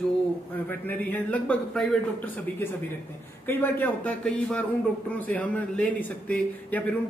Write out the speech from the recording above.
जो वेटनरी है, लगभग प्राइवेट डॉक्टर सभी के सभी रखते हैं। कई बार क्या होता है, कई बार उन डॉक्टरों से हम ले नहीं सकते या फिर उन